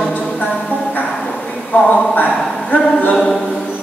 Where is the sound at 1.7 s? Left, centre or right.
Left.